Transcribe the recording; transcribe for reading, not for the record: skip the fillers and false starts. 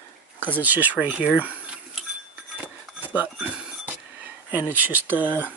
because it's just right here. And it's just a